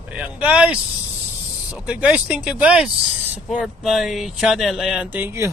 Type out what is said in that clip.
Ayan guys. Okay guys, thank you guys. Support my channel. Ayan, thank you.